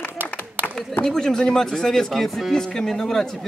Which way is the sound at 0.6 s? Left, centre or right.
Right.